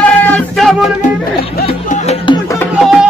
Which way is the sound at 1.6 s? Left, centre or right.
Left.